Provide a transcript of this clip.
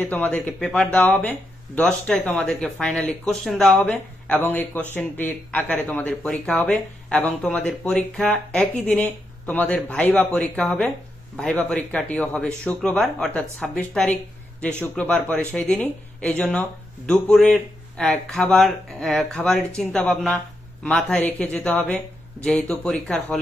তোমাদেরকে পেপার দেওয়া হবে, 10টায় তোমাদেরকে ফাইনালি কোশ্চেন দেওয়া হবে এবং এই কোশ্চেনটির আকারে তোমাদের পরীক্ষা হবে এবং তোমাদের পরীক্ষা একই দিনে তোমাদের ভাইবা পরীক্ষা হবে। ভাইবা পরীক্ষাটিও হবে শুক্রবার, অর্থাৎ 26 তারিখ যে শুক্রবার পরে সেই দিনই। এই জন্য দুপুরের খাবারের চিন্তা ভাবনা মাথায় রেখে যেতে হবে, যেহেতু পরীক্ষার হলে।